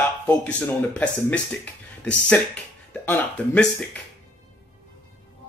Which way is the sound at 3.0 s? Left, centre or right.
Centre.